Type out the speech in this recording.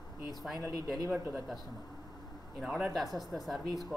is finally delivered to the customer. In order to assess the service